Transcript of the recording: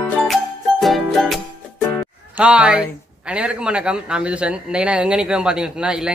Hi, அனைவருக்கும் வணக்கம். நான் மிதுசன். இன்றைக்கு நான் எங்கே நிற்கிறோம் பார்த்தீங்கன்னு சொன்னால்,